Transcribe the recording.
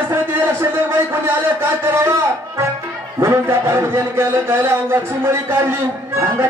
तिच्या लक्षात नाही बाई, कोणी आले काय करावा, म्हणून त्या पार्वतीने केलं काय, अंगाची मळी काढली. अंगाची.